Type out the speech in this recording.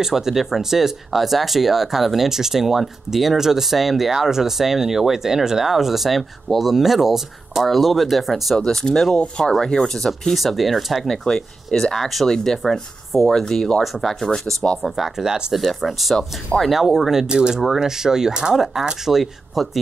What the difference is, it's actually kind of an interesting one. The inners are the same, the outers are the same, and then you go, wait, the inners and the outers are the same. Well, the middles are a little bit different. So this middle part right here, which is a piece of the inner technically, is actually different for the large form factor versus the small form factor. That's the difference. So, all right, now what we're gonna do is we're gonna show you how to actually put the